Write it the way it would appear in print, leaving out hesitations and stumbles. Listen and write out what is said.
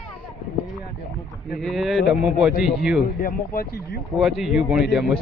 એ ડેમમાં પહોંચી ગયું. ડેમમાં પહોંચી ગયું. પહોંચી ગયું પાણી ડેમમાં.